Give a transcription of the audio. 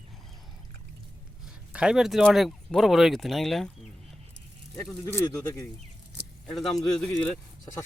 খাইবার দিলে অনেক বড় বড় হয়ে গেছে না এগুলা? একটা 2 কেজি দিত, কেজি একটা দাম 2 কেজি দিলে।